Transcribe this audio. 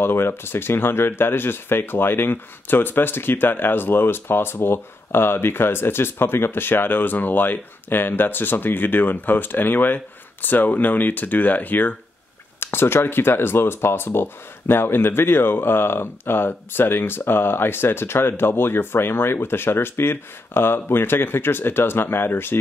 All the way up to 1600. That is just fake lighting. So it's best to keep that as low as possible because it's just pumping up the shadows and the light, and that's just something you could do in post anyway. So no need to do that here. So try to keep that as low as possible. Now in the video settings, I said to try to double your frame rate with the shutter speed. When you're taking pictures, it does not matter. So you